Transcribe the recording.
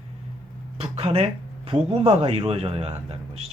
북한의 복음화가 이루어져야 한다는 것이죠.